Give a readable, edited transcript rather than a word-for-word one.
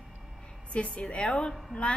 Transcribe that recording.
CCL